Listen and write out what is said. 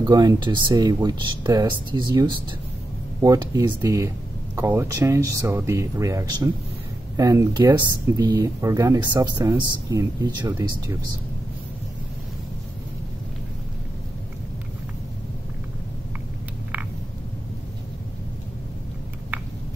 Going to say which test is used, what is the color change, so the reaction, and guess the organic substance in each of these tubes.